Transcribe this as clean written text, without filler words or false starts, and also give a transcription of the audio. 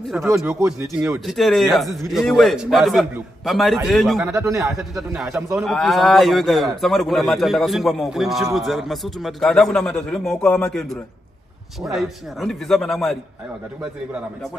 Kuti iwe ndiwe coordinating elder. Chiterera. Iwe, pamari dzenyu. Kana tatone hasha, titatone hasha, musaone kupusa. Ah, iwe kayo. Samari kunamata ndakasungwa maoko. Ini ndichikuudza kuti masutu mati. Kana kunamata zviri maoko amakendura. Unondibvisa pana Mwari. Aiwa, ngatikubatsirei kurarama.